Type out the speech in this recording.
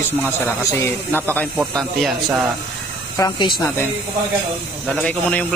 Mga sir, kasi napaka-importante yan sa crankcase natin. Lalagay ko muna yung